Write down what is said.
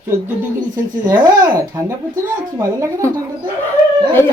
14 degree Celsius. হ্যাঁ, ঠান্ডা পড়ছে না, কি ভালো লাগে না ঠান্ডাতে? হ্যাঁ।